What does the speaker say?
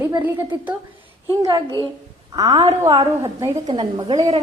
ಬರ್ಲಿಕತ್ತಿತ್ತು. ಹೀಗಾಗಿ 6, 6:15ಕ್ಕೆ ನನ್ನ ಮಗಳೇ.